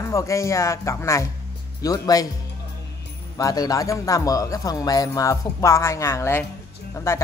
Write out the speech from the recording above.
Vào cái cổng này USB và từ đó chúng ta mở cái phần mềm Football 2000 lên. Chúng ta.